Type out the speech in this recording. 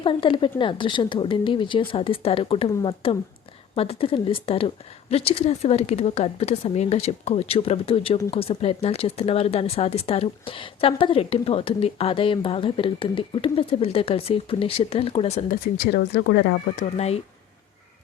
పని తలపెట్టిన అదృష్టం తోడిండి విజయం సాధిస్తారు. కుటుంబం మొత్తం మద్దతుగా నిలుస్తారు. వృశ్చిక రాశి వారికి ఇది ఒక అద్భుత సమయంగా చెప్పుకోవచ్చు. ప్రభుత్వ ఉద్యోగం కోసం ప్రయత్నాలు చేస్తున్న వారు దాన్ని సాధిస్తారు. సంపద రెట్టింపు అవుతుంది. ఆదాయం బాగా పెరుగుతుంది. కుటుంబ సభ్యులతో కలిసి పుణ్యక్షేత్రాలు కూడా సందర్శించే రోజులు కూడా రాబోతున్నాయి.